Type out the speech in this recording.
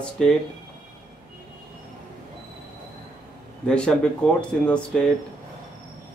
State. There shall be courts in the state.